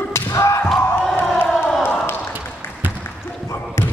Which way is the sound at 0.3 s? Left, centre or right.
Left.